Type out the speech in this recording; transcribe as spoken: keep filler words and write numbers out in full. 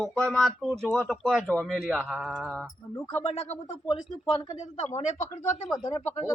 કોઈ માં તું જોવો તો કોઈ જોમેલી. હા. મને ખબર ના કે હું તો પોલીસ નું ફોન કરી દેતો, તમને પકડી દો તે બધાને પકડી.